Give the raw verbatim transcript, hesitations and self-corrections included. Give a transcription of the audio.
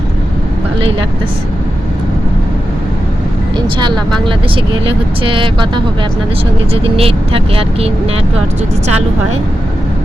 ভালোই লাগতেছে। ইনশাআল্লাহ বাংলাদেশে গেলে হচ্ছে কথা হবে আপনাদের সঙ্গে, যদি নেট থাকে আর কি, নেটওয়ার্ক যদি চালু হয়।